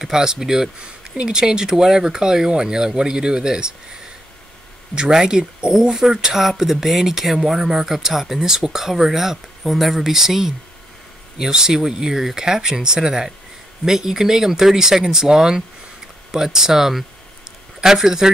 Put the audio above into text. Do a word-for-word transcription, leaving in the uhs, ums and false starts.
Could possibly do it. And you can change it to whatever color you want. You're like, what do you do with this? Drag it over top of the Bandicam watermark up top, and this will cover it up. It will never be seen. You'll see what your, your caption instead of that. Make, you can make them thirty seconds long, but um, after the thirty